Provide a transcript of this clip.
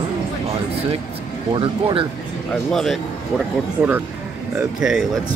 5, 6, quarter, quarter. I love it. Quarter, quarter, quarter. Okay, let's